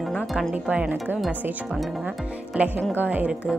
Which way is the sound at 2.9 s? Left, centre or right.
Right.